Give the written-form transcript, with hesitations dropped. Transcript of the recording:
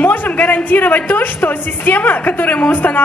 Можем гарантировать то, что система, которую мы устанавливаем,